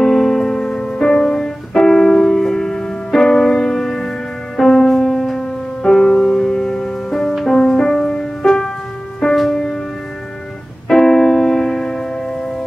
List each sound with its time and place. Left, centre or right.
0.0 s music: centre
9.5 s music: centre
10.9 s piano: centre